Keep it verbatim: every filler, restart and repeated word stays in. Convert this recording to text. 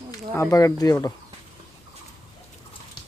আব্বাকে দিয়ে ওঠো।